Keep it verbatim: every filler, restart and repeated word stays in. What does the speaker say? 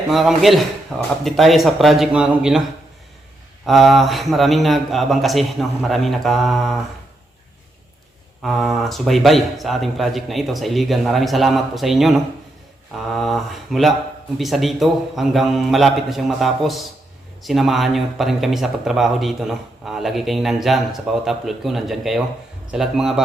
Mga kamukil, oh, update tayo sa project, mga kamukil, no? Ah, maraming nag-aabang kasi, no? Maraming naka ah, subaybay sa ating project na ito sa Iligan. Maraming salamat po sa inyo, no? Ah, mula umpisa dito hanggang malapit na siyang matapos, sinamahan niyo pa rin kami sa pagtrabaho dito, no? Ah, lagi kayong nandyan sa bawat upload ko, nandyan kayo. Sa lahat mga